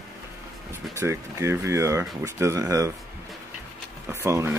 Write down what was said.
As we take the GearVR, which doesn't have a phone in